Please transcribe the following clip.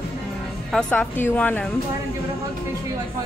How soft do you want them? Go ahead and give it a hug. Make sure you like how